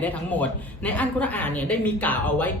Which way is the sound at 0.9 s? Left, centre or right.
Centre.